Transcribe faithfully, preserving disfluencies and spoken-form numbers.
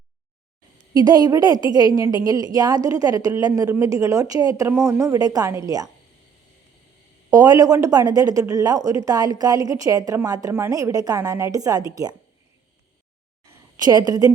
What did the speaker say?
ഇതാ ഇവിടെ എത്തിക്കഴിഞ്ഞിട്ടുണ്ടെങ്കിൽ യാതൊരു തരത്തിലുള്ള നിർമ്മിതികളോ ക്ഷേത്രമോ ഒന്നും ഇവിടെ കാണില്ല. ഓല കൊണ്ട് പണിതെടുത്തിട്ടുള്ള ഒരു താൽക്കാലിക ക്ഷേത്രം മാത്രമാണ് ഇവിടെ കാണാനായിട്ട് സാധിക്കുക. ക്ഷേത്രത്തിന്റെ.